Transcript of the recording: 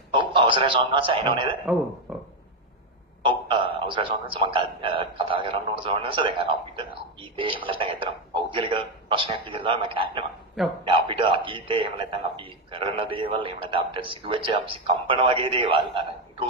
ඔව්, අවසරයි ස්වාමීන් වහන්සේ, ඇහෙනව නේද? ඔව්. ඔව්, අවසරයි ස්වාමීන් වහන්සේ, මම කතා කරන්න ඕන ස්වාමීන් වහන්සේ, දැන් අර අපිට අතීතයේ එහෙම නැත්නම් ඇත්තටම පෞද්ගලික ප්‍රශ්නයක් විදිහට තමයි මම අහන්නේ මම. දැන් අපිට අතීතයේ එහෙම නැත්නම් අපි කරන දේවල් එහෙම නැත්නම් අපිට සිදුවෙච්ච යම්කිසි කම්පන වගේ දේවල් අර.